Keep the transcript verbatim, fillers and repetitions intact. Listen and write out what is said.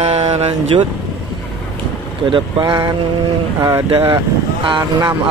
Lanjut ke depan ada A enam.